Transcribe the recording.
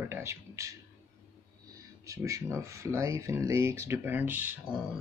Attachment. Distribution of life in lakes depends on